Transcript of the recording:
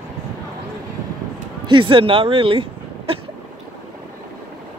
He said not really.